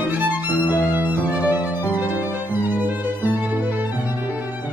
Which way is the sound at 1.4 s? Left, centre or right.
Right.